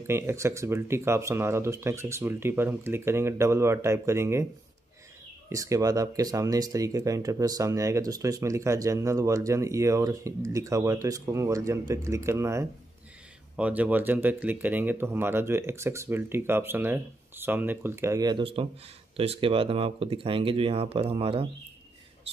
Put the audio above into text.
कहीं एक्सेसिबिलिटी का ऑप्शन आ रहा है दोस्तों, एक्सेसिबिलिटी पर हम क्लिक करेंगे, डबल बार टाइप करेंगे। इसके बाद आपके सामने इस तरीके का इंटरफेस सामने आएगा दोस्तों। इसमें लिखा है जनरल वर्जन ये और लिखा हुआ है, तो इसको हमें वर्जन पे क्लिक करना है। और जब वर्जन पे क्लिक करेंगे तो हमारा जो एक्सेसिबिलिटी का ऑप्शन है सामने खुल के आ गया है दोस्तों। तो इसके बाद हम आपको दिखाएंगे जो यहाँ पर हमारा।